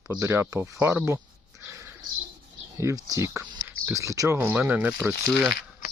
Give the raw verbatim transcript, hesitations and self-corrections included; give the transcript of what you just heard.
Подряпав фарбу і втік. Після чого в мене не працює.